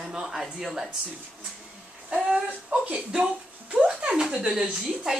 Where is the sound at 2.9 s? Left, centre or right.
Centre.